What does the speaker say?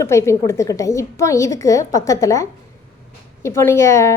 Piping கொடுத்துக்கிட்டேன். இப்போ இதுக்கு பக்கத்தில் இப்போ நீங்கள்